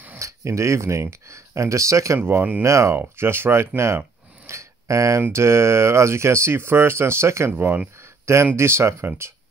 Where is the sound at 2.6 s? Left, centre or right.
Right.